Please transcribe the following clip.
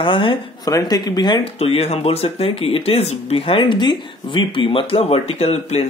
कहाँ है, फ्रंट है कि बिहाइंड, तो ये हम बोल सकते हैं कि it is behind the VP, मतलब वर्टिकल प्लेन।